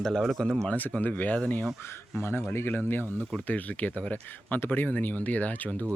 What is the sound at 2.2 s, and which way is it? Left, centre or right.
Speech, left.